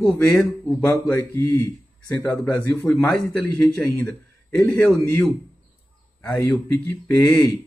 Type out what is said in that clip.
O governo, o banco aqui Central do Brasil, foi mais inteligente ainda. Ele reuniu aí o PicPay,